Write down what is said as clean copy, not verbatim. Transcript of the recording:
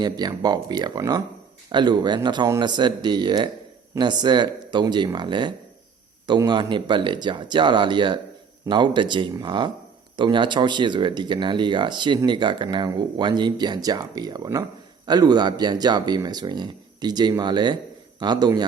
နဲ့ပြန်ပေါက်ပေးရပါတော့။အဲ့လိုပဲ2021ရဲ့23ချိန်မှာလဲ35နှစ်ပတ်လည်ကြာကြာတာလေးကနောက်တစ်ချိန်မှာ368ဆိုတဲ့ဒီဂဏန်းလေးကရှေ့နှစ်ကဂဏန်းကို1ချိန်ပြန်ကျပေးရပါတော့။အဲ့လိုသာပြန်ကျပေးမယ်ဆိုရင်ဒီချိန်မှာလဲ53။